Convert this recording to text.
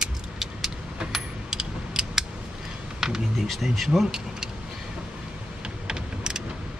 Don't need the extension on.